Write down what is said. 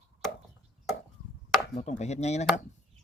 บ่ต้องไปเฮ็ดใหญ่นะครับ